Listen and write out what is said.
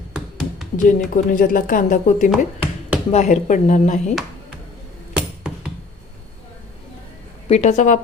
जेणेकरून याच्यातला कांदा कोथिंबीर बाहेर पडणार नाही. पिठाचा वापर.